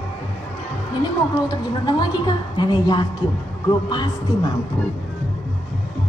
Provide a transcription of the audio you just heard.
Nenek mau Glow terjun renang lagi kah? Nenek yakin Glow pasti mampu.